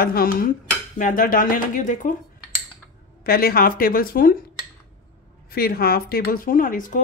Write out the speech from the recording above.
हम मैदा डालने लगे, देखो पहले half table spoon, फिर half table spoon, और इसको।